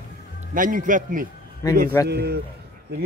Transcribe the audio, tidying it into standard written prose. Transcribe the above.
Menjünk vetni. Menjünk vetni.